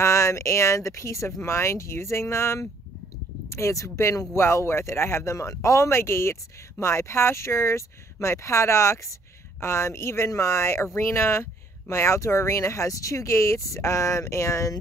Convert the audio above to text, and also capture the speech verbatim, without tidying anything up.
Um, and the peace of mind using them, it's been well worth it. I have them on all my gates, my pastures, my paddocks, um, even my arena. My outdoor arena has two gates, um, and